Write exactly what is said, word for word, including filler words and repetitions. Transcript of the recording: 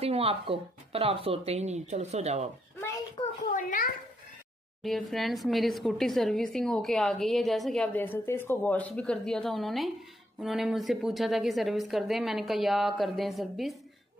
हूँ आपको, पर आप सोते ही नहीं। चलो सो जाओ आप। मैं इसको खोलना। डियर फ्रेंड्स, मेरी स्कूटी सर्विसिंग होके आ गई है। जैसे कि आप देख सकते हैं, इसको वॉश भी कर दिया था उन्होंने। उन्होंने मुझसे पूछा था कि सर्विस कर दें, मैंने कहा या कर दें सर्विस।